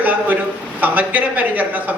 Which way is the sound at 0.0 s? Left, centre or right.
Right.